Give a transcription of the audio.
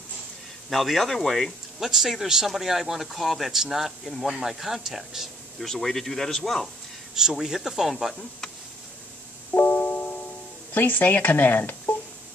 Now the other way, let's say there's somebody I want to call that's not in one of my contacts. There's a way to do that as well. So we hit the phone button. Please say a command.